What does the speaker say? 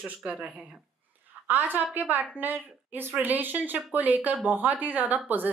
कर रहे हैं। आज आपके पार्टनर इस रिलेशनशिप को लेकर बहुत ही ज़्यादा